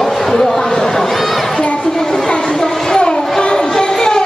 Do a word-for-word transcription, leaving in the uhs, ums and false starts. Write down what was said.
第六棒选手。现在今天是战其中六分领先六。